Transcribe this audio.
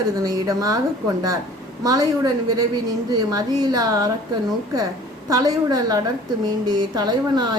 இதனை இடமாக கொண்டார். மலையுடன் விரவி நின்று மதியிலா அரக்க நோக்க தலையுடல் அடர்த்து மீண்டே தலைவனாய்.